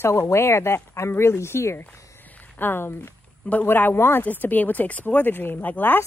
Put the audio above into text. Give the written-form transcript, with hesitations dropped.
So aware that I'm really here. But what I want is to be able to explore the dream. Like last